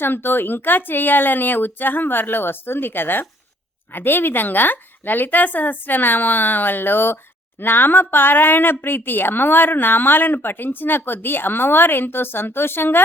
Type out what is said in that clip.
ఇంకా చేయాలనే ఉత్సాహం వారిలో వస్తుంది కదా. అదేవిధంగా లలితా సహస్రనామాల్లో నామపారాయణ ప్రీతి, అమ్మవారు నామాలను పఠించిన కొద్దీ అమ్మవారు ఎంతో సంతోషంగా.